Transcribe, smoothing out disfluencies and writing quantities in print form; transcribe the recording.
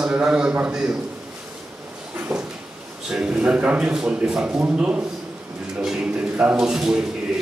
A lo largo del partido. O sea, el primer cambio fue el de Facundo. Lo que intentamos fue que